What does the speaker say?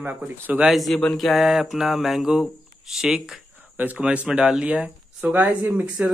मैं आपको so guys ये बन के आया है अपना मैंगो शेक और इसको मैंने इसमें डाल लिया है। सो गाइस ये मिक्सर।